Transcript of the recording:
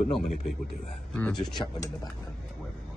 But not many people do that. They just chuck them in the back, don't they? Wherever.